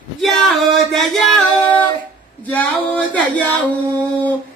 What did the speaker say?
Djao, tadjao, djao, tadjao.